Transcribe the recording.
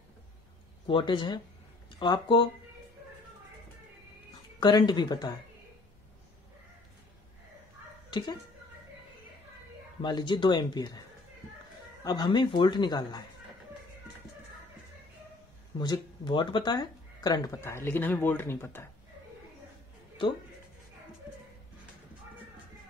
Wattage है और आपको करंट भी पता है, ठीक है। मान लीजिए 2 एम्पियर है। अब हमें वोल्ट निकालना है। मुझे वॉट पता है, करंट पता है, लेकिन हमें वोल्ट नहीं पता है। तो।